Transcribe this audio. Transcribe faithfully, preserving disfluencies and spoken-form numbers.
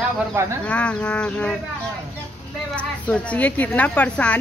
भर बा ना। हाँ हाँ हाँ, सोचिए कितना परेशानी।